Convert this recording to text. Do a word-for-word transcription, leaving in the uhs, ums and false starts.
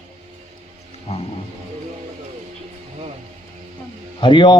Hariom.